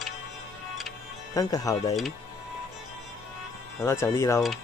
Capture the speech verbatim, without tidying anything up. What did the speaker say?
当个好人，拿到奖励喽。